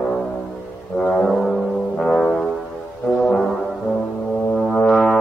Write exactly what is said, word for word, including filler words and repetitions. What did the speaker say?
(no speech)